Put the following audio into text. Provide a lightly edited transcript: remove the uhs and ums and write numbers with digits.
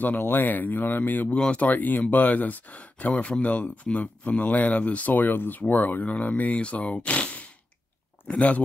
On the land, you know what I mean? We're gonna start eating buds that's coming from the land of the soil of this world, you know what I mean? So, and that's what.